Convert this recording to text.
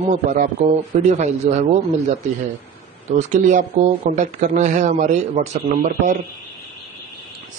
पर आपको PDF file जो है वो मिल जाती है। तो उसके लिए आपको कांटेक्ट करना है हमारे व्हाट्सएप नंबर पर।